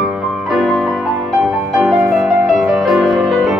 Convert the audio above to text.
(no speech)